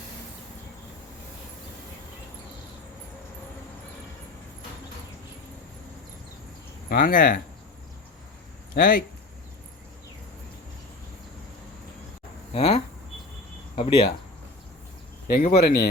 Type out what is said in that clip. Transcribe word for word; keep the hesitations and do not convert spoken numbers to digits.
வாங்க. ஏய், ஆ அப்படியா? எங்கே போகிற நீ?